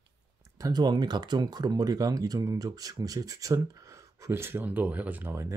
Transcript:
탄소강 및 각종 크롬모리강 이종용접 시공 시의 추천 후열처리 온도 해가지고 나와 있네요.